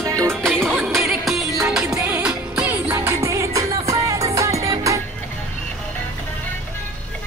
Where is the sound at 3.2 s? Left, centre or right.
Right.